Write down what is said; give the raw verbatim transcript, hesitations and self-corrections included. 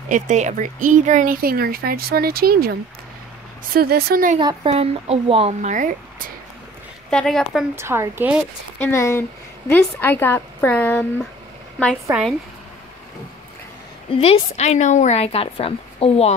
If they ever eat or anything, or if I just want to change them. So this one I got from a Walmart. That I got from Target. And then this I got from my friend. This I know where I got it from. A Walmart.